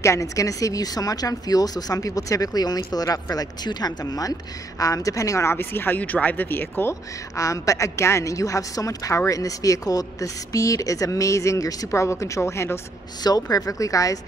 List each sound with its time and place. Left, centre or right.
0.0 s speech: left
5.5 s speech: left
5.9 s speech: left
7.3 s a woman's voice: left
13.3 s a woman's voice: left